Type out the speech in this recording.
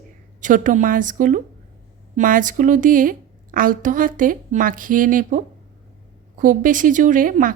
ছোট মাছগুলো দিয়ে আলতো হাতে মাখিয়ে নেব। খুব বেশি জোরে।